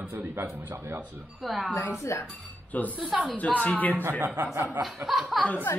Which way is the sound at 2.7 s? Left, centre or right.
Left.